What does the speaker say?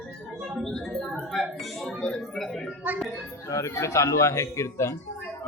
तर इकडे चालू आहे कीर्तन.